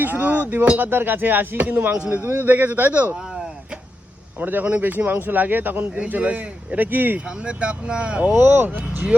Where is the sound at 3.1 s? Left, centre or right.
Centre.